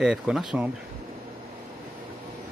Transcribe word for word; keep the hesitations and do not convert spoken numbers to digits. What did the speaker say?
É, ficou na sombra.